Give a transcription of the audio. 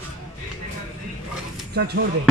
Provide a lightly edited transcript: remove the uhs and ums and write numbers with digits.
चल छोड़ दे।